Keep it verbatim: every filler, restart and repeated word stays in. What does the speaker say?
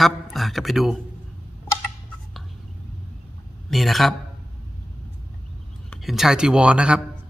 ครับอ่ะกลับไปดู นี่นะครับ เห็นชายจีวรนะครับ